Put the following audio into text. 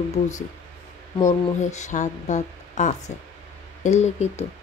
বুঝি মোর মুহে স্বাদ ভাত আছে, এর লেগেই তো।